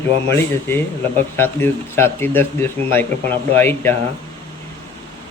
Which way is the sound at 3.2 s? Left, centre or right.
Right.